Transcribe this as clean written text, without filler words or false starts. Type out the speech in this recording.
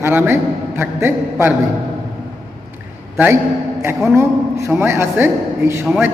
আরামে থাকতে পারবে। তাই এখনও সময় আছে, এই সময়।